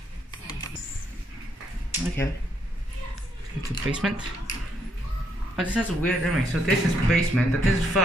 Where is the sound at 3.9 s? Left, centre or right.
Centre.